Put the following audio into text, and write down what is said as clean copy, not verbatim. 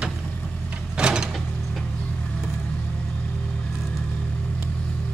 (no speech)